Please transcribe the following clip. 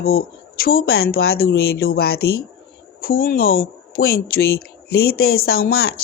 ဖို့ ချိုးပန်သွားသူတွေလိုပါသည်။ဖူးငုံပွင့်ကြွေလေသယ်ဆောင်မှ။